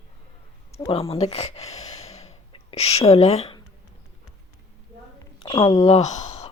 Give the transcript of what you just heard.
Vuramadık. Şöyle. Allah.